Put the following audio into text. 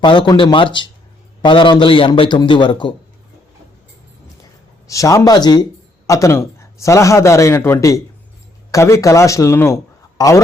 11 March 1689 వరకు. శాంభాజీ అతను సలహాదారైనటువంటి కవి కళాశాలను.